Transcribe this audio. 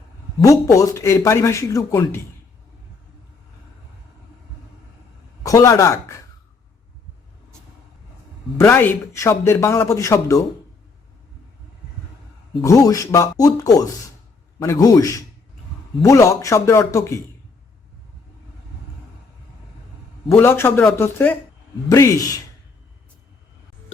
বুক post এর পারিভাষিক রূপ কোনটি? খোলা ডাক। ব্রাইব শব্দের বাংলা প্রতিশব্দ ঘুষ বা উৎকোচ, মানে ঘুষ। বুলক শব্দের অর্থ কি? বুলক শব্দের অর্থ হচ্ছে বৃষ।